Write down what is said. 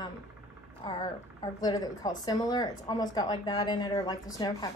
our glitter that we call similar. It's almost got like that in it, or like the Snowcap.